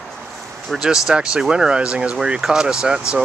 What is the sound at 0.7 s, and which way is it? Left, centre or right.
Speech, centre.